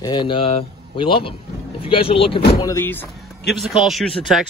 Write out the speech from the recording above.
And we love them. If you guys are looking for one of these, give us a call, shoot us a text.